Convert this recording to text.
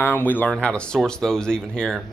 We learn how to source those even here.